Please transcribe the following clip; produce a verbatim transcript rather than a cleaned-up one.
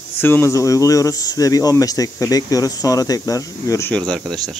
Sıvımızı uyguluyoruz ve bir on beş dakika bekliyoruz. Sonra tekrar görüşüyoruz arkadaşlar.